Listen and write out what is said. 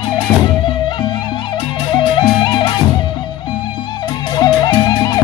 (no speech)